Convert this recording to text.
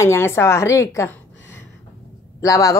Esa barrica. Lavadora.